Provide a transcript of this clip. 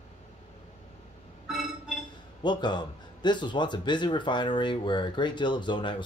Welcome. This was once a busy refinery where a great deal of Zonite was